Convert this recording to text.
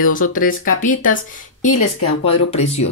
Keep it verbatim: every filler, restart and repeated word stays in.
Dos o tres capitas y les queda un cuadro precioso.